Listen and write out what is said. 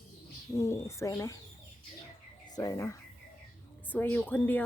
นี่สวยไหม สวยเนาะ สวยอยู่คนเดียว